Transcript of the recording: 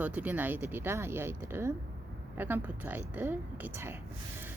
드린 아이들이라 이 아이들은 빨간 포트 아이들 이렇게 잘.